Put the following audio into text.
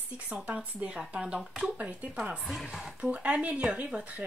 Ici qui sont antidérapants. Donc, tout a été pensé pour améliorer votre